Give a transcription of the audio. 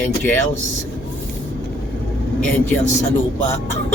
Angels. Angels sa lupa.